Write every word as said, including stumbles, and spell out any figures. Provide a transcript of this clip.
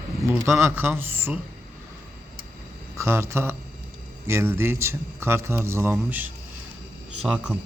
Buradan akan su karta geldiği için kart arızalanmış. Su akıntı.